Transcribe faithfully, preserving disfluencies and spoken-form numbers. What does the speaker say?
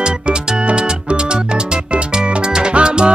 Amor.